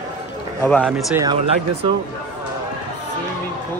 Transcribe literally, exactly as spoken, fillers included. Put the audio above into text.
अब हामी चाहिँ यहाँबाट लाग्दैछौँ स्विमिङ पुल।